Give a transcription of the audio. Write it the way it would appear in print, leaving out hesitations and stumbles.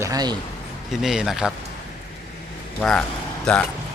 ให้ที่นี่นะครับ ว่าจะ